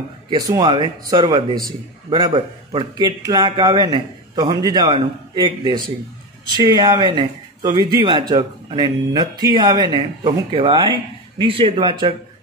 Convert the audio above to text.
કે શું આવે? સર્વદેશી, બરાબર. પણ કેટલાક આવે ને તો સમજી જવાનું એક દેશી. છે આવે ને તો વિધિવાચક, અને નથી આવે ને તો શું કહેવાય? નિષેધવાચક.